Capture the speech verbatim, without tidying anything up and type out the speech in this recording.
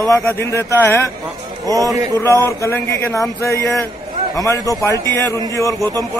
दवा का दिन रहता है और तुर्रा और कलंगी के नाम से ये हमारी दो पार्टी है, रुंजी और गौतमपुरा।